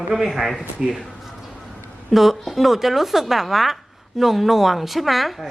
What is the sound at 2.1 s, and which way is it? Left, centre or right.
Speech, centre.